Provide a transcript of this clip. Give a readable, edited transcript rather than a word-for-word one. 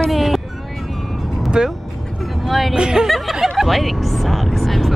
Morning. Good morning. Boo. Good morning. Lighting sucks.